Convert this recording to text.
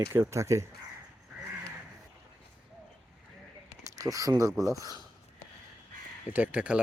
কেউ থাকে। খুব সুন্দর গোলাপ। এটা একটা কালার।